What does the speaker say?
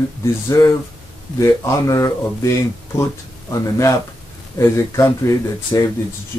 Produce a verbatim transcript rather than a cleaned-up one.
Deserve the honor of being put on the map as a country that saved its Jews.